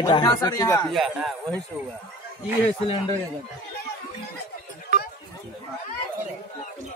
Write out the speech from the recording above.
वही से हुआ। ये है सिलेंडर का।